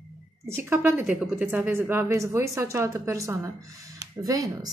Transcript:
Zic ca planete, că puteți aveți voi sau cealaltă persoană. Venus.